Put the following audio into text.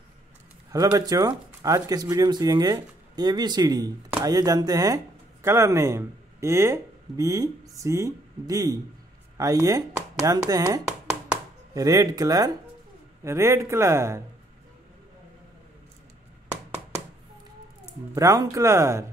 Hello बच्चों, आज के इस वीडियो में सीखेंगे ABCD। आइए जानते हैं colour name ABCD। आइए जानते हैं red colour, red colour, brown colour.